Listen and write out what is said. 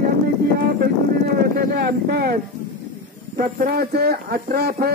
यांनी या बैतुरीने ओढलेले अंतर 1718.